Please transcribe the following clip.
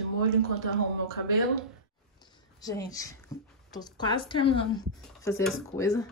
De molho enquanto eu arrumo meu cabelo. Gente, tô quase terminando de fazer as coisas.